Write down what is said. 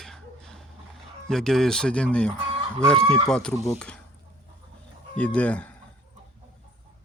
Як я її соєдинив. Верхній патрубок іде.